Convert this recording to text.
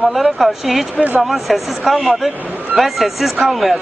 Karşı hiçbir zaman sessiz kalmadık ve sessiz kalmayacağız.